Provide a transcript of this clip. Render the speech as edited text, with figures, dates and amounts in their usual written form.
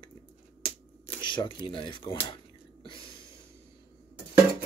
Chucky knife going on here.